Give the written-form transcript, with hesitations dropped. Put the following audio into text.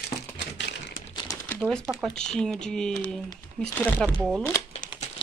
Dois pacotinhos de mistura pra bolo.